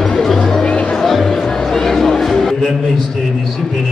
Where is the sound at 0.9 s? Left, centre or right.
Centre.